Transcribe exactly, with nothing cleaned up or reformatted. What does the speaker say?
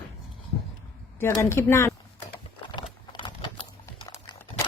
เจอกันคลิปหน้า